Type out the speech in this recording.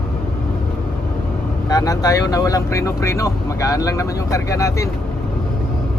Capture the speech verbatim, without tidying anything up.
Kanan tayo na walang preno-preno. Magaan lang naman yung karga natin.